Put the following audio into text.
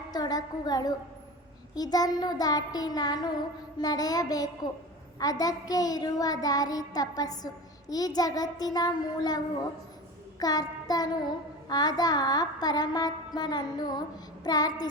ತೊಡಕುಗಳು. ಇದನ್ನು ದಾಟಿ ನಾನು ನಡೆಯಬೇಕು. ಅದಕ್ಕೆ ಇರುವ ದಾರಿ ತಪಸ್ಸು. ಈ ಜಗತ್ತಿನ ಮೂಲವೂ ಕರ್ತನೂ ಆದ ಆ ಪರಮಾತ್ಮನನ್ನು ಪ್ರಾರ್ಥಿಸಿ.